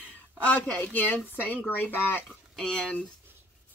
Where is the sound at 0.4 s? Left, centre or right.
Left.